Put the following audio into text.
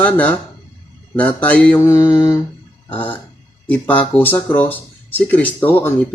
Sana na tayo yung ipako sa cross, si Kristo ang.